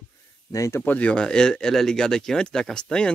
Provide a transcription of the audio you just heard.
né? Então pode ver, ó, ela é ligada aqui antes da castanha,